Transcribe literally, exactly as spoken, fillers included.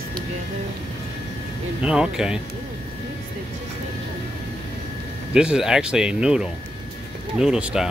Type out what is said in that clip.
Together. And Oh, okay. Yeah, mixed it just like that. This is actually a noodle. Noodle style.